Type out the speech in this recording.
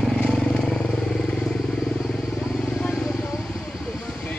(no speech)